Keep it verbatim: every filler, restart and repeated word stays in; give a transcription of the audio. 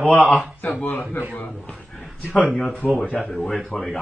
播了啊！下播了，下播了。叫你要拖我下水，我也拖了一个。